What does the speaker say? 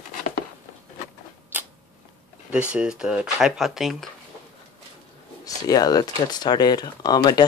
This is the tripod thing. So yeah, let's get started. I